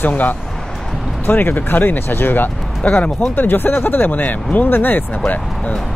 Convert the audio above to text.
ションが。とにかく軽いね、車重が。だからもう本当に女性の方でもね、問題ないですね、これ。うん。